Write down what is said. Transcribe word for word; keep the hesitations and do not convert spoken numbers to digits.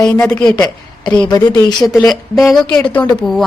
പറയുന്നത് കേട്ട് രേവതി ദേഷ്യത്തില് ബാഗൊക്കെ എടുത്തോണ്ട് പോവാ.